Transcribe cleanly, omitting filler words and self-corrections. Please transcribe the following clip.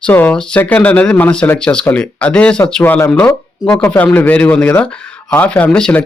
So second అనేది మనం select చేసుకోవాలి. అదే సచివాలయంలో ఇంకొక ఫ్యామిలీ వేరుగా ఉంది కదా, ఆ ఫ్యామిలీ సెలెక్ట్.